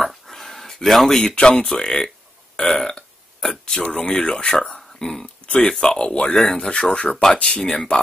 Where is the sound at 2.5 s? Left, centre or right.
Left.